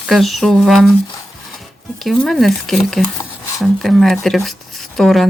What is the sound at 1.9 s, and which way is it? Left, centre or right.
Speech, centre.